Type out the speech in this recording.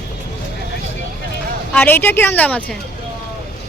আর এইটা কিরম দাম আছে?